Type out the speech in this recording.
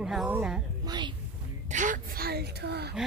เฮานะ Mein Tagfalter.